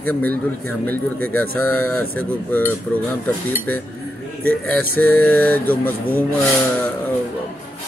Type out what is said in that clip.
कि मिलजुल के हम मिलजुल के एक ऐसे कोई प्रोग्राम तरतीब दें कि ऐसे जो मज़मूम।